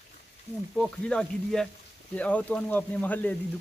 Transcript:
ہن بھکھ وی لگ گئی دی اے تے آؤ تہانوں اپنے محلے دی۔